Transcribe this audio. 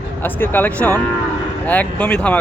আজকের কালেকশন একদমই ধামাকা।